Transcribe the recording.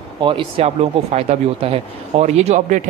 और इससे आप लोगों को फ़ायदा भी होता है। और ये जो अपडेट है।